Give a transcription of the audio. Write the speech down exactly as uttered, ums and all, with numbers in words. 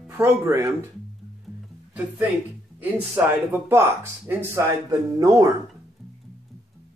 Programmed to think inside of a box, inside the norm.